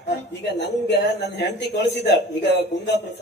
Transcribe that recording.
ಈಗ ನಂಗೆ ನನ್ನ ಹೆಂಡತಿ ಕಳಿಸಿದ ಈಗ ಕುಂದಾಪುರ.